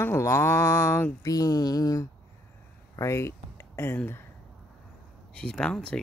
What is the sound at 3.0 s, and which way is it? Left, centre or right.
Speech, left.